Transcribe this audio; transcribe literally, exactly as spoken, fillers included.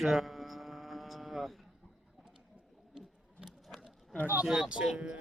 আর কি হচ্ছে?